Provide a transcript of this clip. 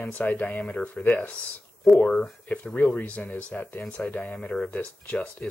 Inside diameter for this, or if the real reason is that the inside diameter of this just